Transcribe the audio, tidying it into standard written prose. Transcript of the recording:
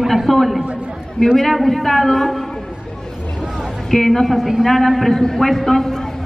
Soles. Me hubiera gustado que nos asignaran presupuestos.